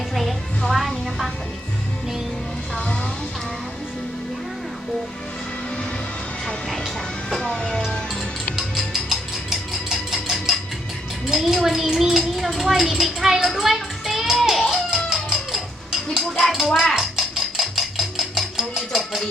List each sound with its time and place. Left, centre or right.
0.1 s music: centre
2.7 s a sound: left
7.3 s music: centre
7.5 s music: left
8.5 s music: centre
11.3 s a child's voice: centre
12.1 s a sound: centre
16.5 s speech: centre
17.0 s a sound: centre